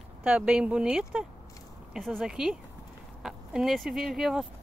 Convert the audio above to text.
Tá bem bonita. Essas aqui. Nesse vídeo aqui eu vou